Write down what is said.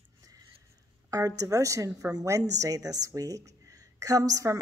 Our devotion from Wednesday this week comes from